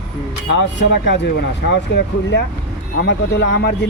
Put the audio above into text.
সাহস ছাড়া কাজ হইব না। সাহস করে খুললা আমার কথা হলো আমার জিনিস।